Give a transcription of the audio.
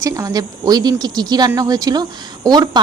আমাদের ওই দিনকে কী কী রান্না হয়েছিল ওর।